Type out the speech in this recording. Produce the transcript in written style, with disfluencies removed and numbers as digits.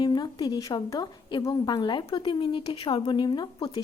30 শব্দ এবং বাংলায় প্রতি মিনিটে সর্বনিম্ন 25।